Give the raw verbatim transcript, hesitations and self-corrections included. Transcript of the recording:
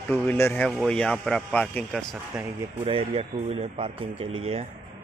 Two wheeler है वो यहाँ पर आप पार्किंग कर सकते हैं। ये पूरा area two wheeler parking के लिए है।